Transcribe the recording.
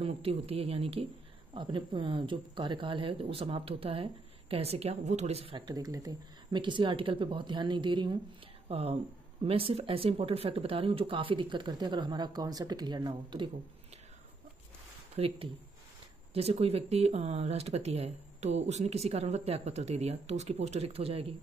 मुक्ति होती है, यानी कि अपने जो कार्यकाल है वो समाप्त होता है, कैसे क्या, वो थोड़े से फैक्ट देख लेते हैं। मैं किसी आर्टिकल पे बहुत ध्यान नहीं दे रही हूँ, मैं सिर्फ ऐसे इंपॉर्टेंट फैक्ट बता रही हूँ जो काफ़ी दिक्कत करते हैं अगर हमारा कॉन्सेप्ट क्लियर ना हो। तो देखो, रिक्ति, जैसे कोई व्यक्ति राष्ट्रपति है तो उसने किसी कारणवश त्यागपत्र दे दिया तो उसकी पोस्ट रिक्त हो जाएगी।